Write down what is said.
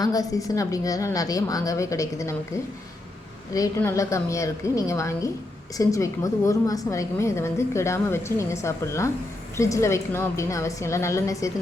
மாங்காய் சீசன் அப்படிங்கிறதுனால நிறைய மாங்காவே கிடைக்குது நமக்கு. ரேட்டும் நல்லா கம்மியாக இருக்குது. நீங்கள் வாங்கி செஞ்சு வைக்கும்போது ஒரு மாதம் வரைக்குமே இதை வந்து கெடாமல் வச்சு நீங்கள் சாப்பிட்லாம். ஃப்ரிட்ஜில் வைக்கணும் அப்படின்னு அவசியம் இல்லை. நல்லெண்ணெய் சேர்த்து.